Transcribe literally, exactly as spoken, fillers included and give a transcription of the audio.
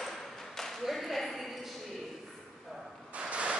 Where did I see the cheese? Oh.